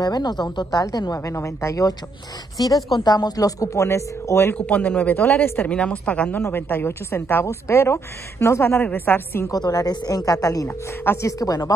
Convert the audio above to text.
Nos da un total de $9.98. Si descontamos los cupones o el cupón de $9, terminamos pagando 98 centavos, pero nos van a regresar $5 en Catalina. Así es que bueno, vamos.